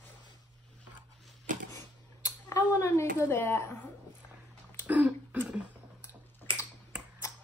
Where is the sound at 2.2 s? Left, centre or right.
Left.